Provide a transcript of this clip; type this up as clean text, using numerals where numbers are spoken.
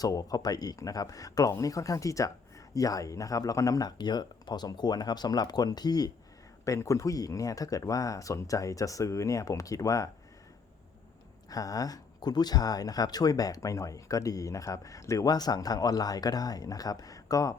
เข้าไปอีกนะครับ กล่องนี่ค่อนข้างที่จะใหญ่นะครับ แล้วก็น้ำหนักเยอะพอสมควรนะครับสำหรับคนที่เป็นคุณผู้หญิงเนี่ยถ้าเกิดว่าสนใจจะซื้อเนี่ยผมคิดว่า หาคุณผู้ชายนะครับช่วยแบกไปหน่อยก็ดีนะครับ หรือว่าสั่งทางออนไลน์ก็ได้นะครับ ก็